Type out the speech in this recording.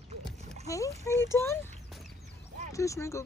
Hey, are you done? Just go.